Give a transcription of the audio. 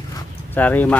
Cari.